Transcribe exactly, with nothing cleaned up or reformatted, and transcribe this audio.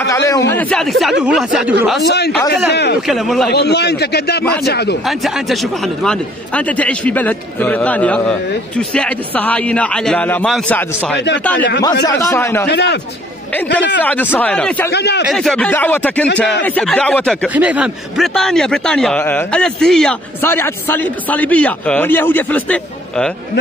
عليهم. أنا ساعدك، ساعدوه والله، ساعدوه. والله انت كذاب. كلام كله كلام والله. والله انت كذاب، ما تساعده. انت انت شوف محمد، محمد، انت تعيش في بلد في بريطانيا تساعد الصهاينة على لا لا، ما نساعد الصهاينة. بريطانيا. ما نساعد الصهاينة. كذبت. انت اللي تساعد الصهاينة. انت بدعوتك، انت بدعوتك. أخي ما يفهم. بريطانيا بريطانيا آه آه. التي هي زارعه الصليب الصليبية آه. واليهودية في فلسطين. آه.